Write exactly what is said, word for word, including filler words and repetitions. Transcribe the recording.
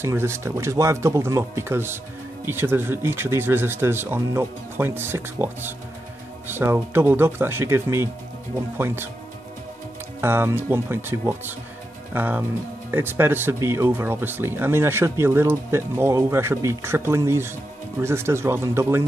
Resistor, which is why I've doubled them up, because each of the, each of these resistors are zero point six watts. So doubled up, that should give me one point, um, one point two watts. Um, it's better to be over, obviously. I mean, I should be a little bit more over. I should be tripling these resistors rather than doubling.